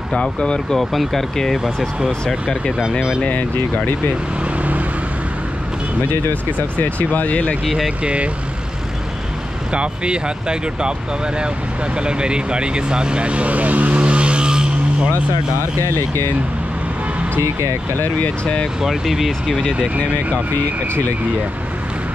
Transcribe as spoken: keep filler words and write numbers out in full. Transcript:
Top cover को open करके बस इसको सेट करके डालने वाले हैं जी गाड़ी पे। मुझे जो इसकी सबसे अच्छी बात ये लगी है कि काफ़ी हद तक जो टॉप कवर है उसका कलर मेरी गाड़ी के साथ मैच हो रहा है। थोड़ा सा डार्क है लेकिन ठीक है, कलर भी अच्छा है, क्वालिटी भी इसकी मुझे देखने में काफ़ी अच्छी लगी है।